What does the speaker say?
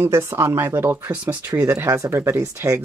This on my little Christmas tree that has everybody's tags.